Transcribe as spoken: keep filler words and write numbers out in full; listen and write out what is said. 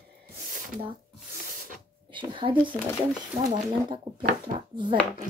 Da? Și haideți să vedem și la varianta cu piatra verde.